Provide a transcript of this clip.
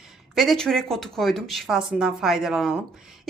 Ve de çörek otu koydum. Şifasından faydalanalım.